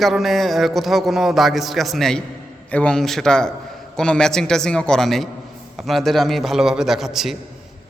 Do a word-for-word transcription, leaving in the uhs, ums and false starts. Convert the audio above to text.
কারণে কোথাও কোনো দাগ স্ক্র্যাচ নেই এবং সেটা কোনো ম্যাচিং ট্যাচিংও করা নেই। আপনাদের আমি ভালোভাবে দেখাচ্ছি।